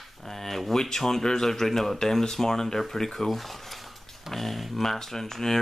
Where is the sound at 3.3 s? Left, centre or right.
Centre.